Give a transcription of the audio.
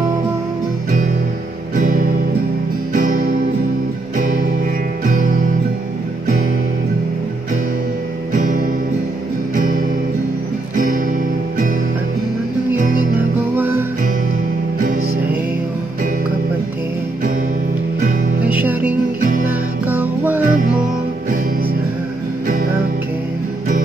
Ano man ang iyong ginagawa sa iyong kapatid ay siya ring ginagawa mo sa akin.